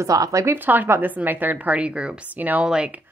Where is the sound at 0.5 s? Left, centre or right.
Right.